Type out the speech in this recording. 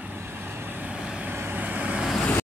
(no speech)